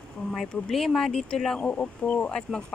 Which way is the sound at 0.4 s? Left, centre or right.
Centre.